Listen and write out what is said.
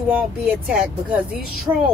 Won't be attacked because these trolls.